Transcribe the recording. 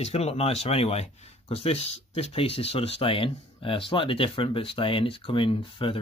It's going to look nicer anyway, because this piece is sort of staying, slightly different but staying. It's coming further.